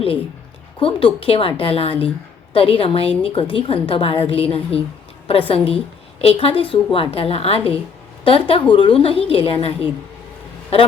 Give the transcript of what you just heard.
खूप दुःखे वाट्याला आली तरी रमाईंनी कधी खंत बाळगली नाही. प्रसंगी एखादे सुख वाट्याला आले तर त्या हुरळूनही गेल्या नाहीत.